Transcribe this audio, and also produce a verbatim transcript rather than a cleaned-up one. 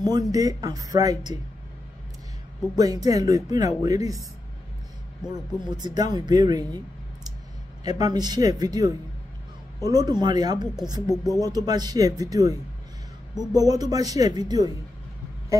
Monday and Friday. Gbogbo ẹ̀yin tẹ́ ń lo ìpín ìràwọ̀ Aries, mo rò pé mo ti dáhùn ìbéèrè yín. Ẹ bá mi share fídíò yìí. Olódùmarè á bùkún fún gbogbo ọwọ́ tó bá share fídíò yìí. Gbogbo ọwọ́ tó bá share fídíò yìí.